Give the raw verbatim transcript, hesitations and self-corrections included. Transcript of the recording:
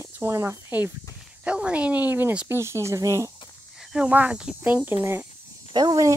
It's one of my favorites. Velvet ant ain't even a species of ant. I don't know why I keep thinking that. Velvet ant.